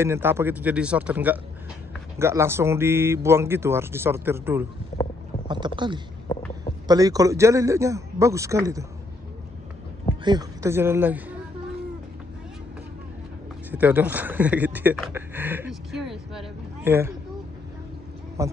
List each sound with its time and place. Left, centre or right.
0.0 s a man's voice: centre
6.3 s a sound: centre
6.9 s speech: centre
10.2 s speech: centre
13.7 s speech: centre
18.4 s speech: centre